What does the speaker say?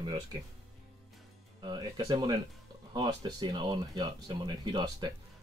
Myöskin. Ehkä semmoinen haaste siinä on ja semmoinen hidaste.